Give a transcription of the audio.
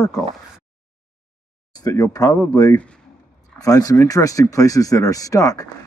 That you'll probably find some interesting places that are stuck.